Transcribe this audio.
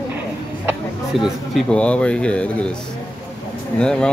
See there's people all right here. Look at this. Nothing wrong.